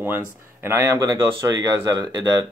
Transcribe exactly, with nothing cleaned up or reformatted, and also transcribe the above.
Ones. And I am gonna go show you guys that that.